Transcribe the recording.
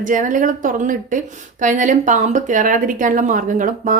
ജനലുകൾ തുറന്നിട്ട് കഴിഞ്ഞാലും പാമ്പ് കയറാതിരിക്കാനുള്ള മാർഗങ്ങളും.